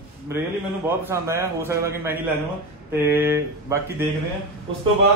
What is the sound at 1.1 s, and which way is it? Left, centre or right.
A man's voice, centre.